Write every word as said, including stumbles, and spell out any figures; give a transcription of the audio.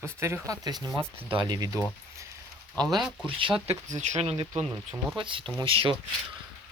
Спостерігати, знімати далі відео. Але курчатик, звичайно, не планую в цьому році, тому що.